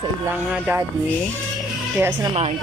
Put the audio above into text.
Sa ilang daddy. Kaya sinamahan.